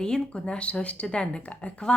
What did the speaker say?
Сторінку нашого щоденника.